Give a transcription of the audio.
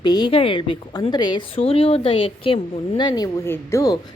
ಬೇಗ ಏಳಬೇಕು. ಅಂದರೆ ಸೂರ್ಯೋದಯಕ್ಕೆ ಮುನ್ನ ನೀವು ಎದ್ದು.